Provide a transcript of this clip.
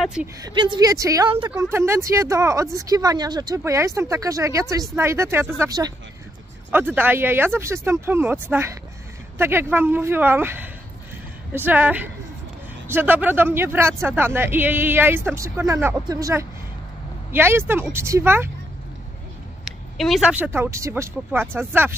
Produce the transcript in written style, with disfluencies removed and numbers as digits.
Więc wiecie, ja mam taką tendencję do odzyskiwania rzeczy, bo ja jestem taka, że jak ja coś znajdę, to ja to zawsze oddaję. Ja zawsze jestem pomocna. Tak jak wam mówiłam, że dobro do mnie wraca dane i ja jestem przekonana o tym, że ja jestem uczciwa i mi zawsze ta uczciwość popłaca. Zawsze.